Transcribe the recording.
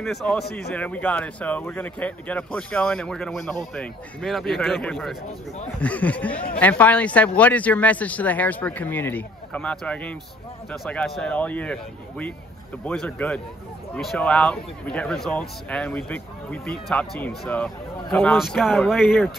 This all season, and we got it. So we're gonna get a push going, and we're gonna win the whole thing. You may not be a good first. And finally, Seb, what is your message to the Harrisburg community? Come out to our games, just like I said all year. The boys are good. We show out, we get results, and we beat top teams. So come out and Polish guy right here.